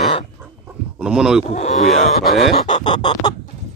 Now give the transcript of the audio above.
Unamwona huyu kuku huyu hapa eh?